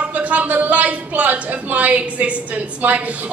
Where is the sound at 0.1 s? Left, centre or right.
Right.